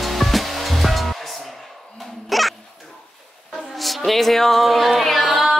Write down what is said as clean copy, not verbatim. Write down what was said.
안녕히 계세요.